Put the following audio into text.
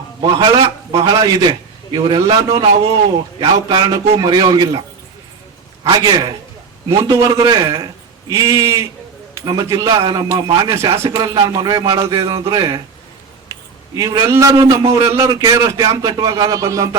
ಬಹಳ ಬಹಳ ಇದೆ. ಇವರೆಲ್ಲಾನು ನಾವು ಯಾವ ಕಾರಣಕ್ಕೂ ಮರೆಯೋಂಗಿಲ್ಲ. ಹಾಗೆ ಮುಂದುವರೆದ್ರೆ ಈ ನಮ್ಮ ಜಿಲ್ಲಾ, ನಮ್ಮ ಮಾನ್ಯ ಶಾಸಕರಲ್ಲಿ ನಾನು ಮನವಿ ಮಾಡೋದೇನಂದ್ರೆ, ಇವರೆಲ್ಲರೂ ನಮ್ಮವರೆಲ್ಲರೂ KRS dam ಕಟ್ಟುವಾಗ ಬಂದಂತ.